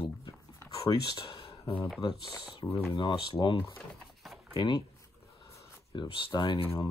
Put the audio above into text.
Creased, but that's a really nice long penny. Bit of staining on.